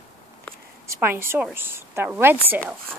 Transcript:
Spinosaurus that Red Sail.